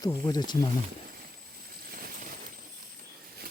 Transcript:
또 우거졌지만은.